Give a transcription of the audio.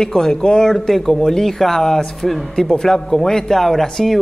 Discos de corte, como lijas tipo flap como esta, abrasivos.